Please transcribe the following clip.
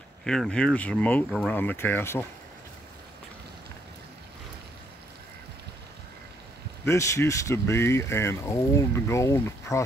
Here and here's the moat around the castle. This used to be an old gold